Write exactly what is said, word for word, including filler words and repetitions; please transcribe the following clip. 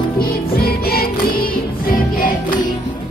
Przybiegli, przybiegli.